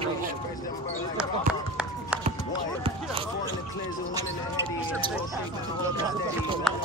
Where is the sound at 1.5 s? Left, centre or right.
Centre.